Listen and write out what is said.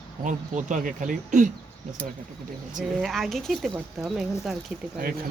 আমার পোতাকে খালি বেচারা কাটে কেটে ফেলছে। হ্যাঁ, আগে খেতে পারতাম, এখন তো আর খেতে পারি না।